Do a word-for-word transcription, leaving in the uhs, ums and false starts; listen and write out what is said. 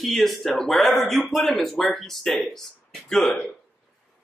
Key is to wherever you put him is where he stays. Good.